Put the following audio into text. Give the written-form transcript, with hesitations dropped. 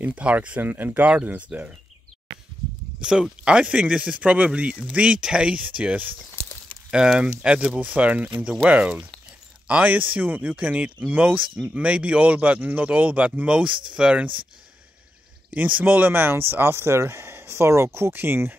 In parks and gardens there. So I think this is probably the tastiest edible fern in the world. I assume you can eat most, maybe all, but not all, but most ferns in small amounts after thorough cooking.